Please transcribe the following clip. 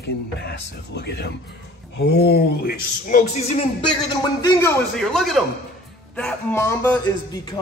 Massive, look at him. Holy smokes, he's even bigger than when Dingo was here. Look at him. That mamba is becoming.